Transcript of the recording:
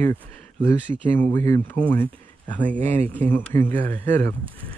Here, Lucy came over here and pointed. I think Annie came up here and got ahead of her.